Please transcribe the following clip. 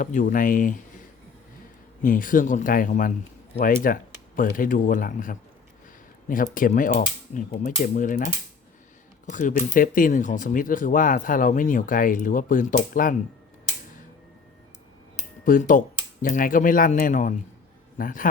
อยู่ใน นี่เครื่องกลไกของมันไว้จะเปิดให้ดูวันหลังนะครับ นี่ครับเข็มไม่ออกนี่ผมไม่เจ็บมือเลยนะ ก็คือเป็น safety หนึ่งของสมิธก็คือว่าถ้าเราไม่เหนี่ยวไกหรือว่าปืนตกลั่น ปืนตกยังไงก็ไม่ลั่นแน่นอน นะถ้า